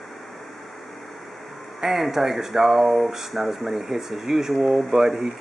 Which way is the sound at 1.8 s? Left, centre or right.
Centre.